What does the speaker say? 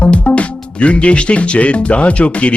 Gün geçtikçe daha çok